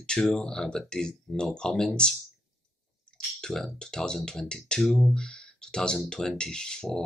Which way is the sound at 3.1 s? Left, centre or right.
Left.